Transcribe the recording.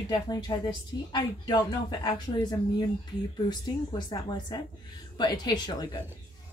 Definitely try this tea. I don't know if it actually is immune boosting, was that what I said? But it tastes really good.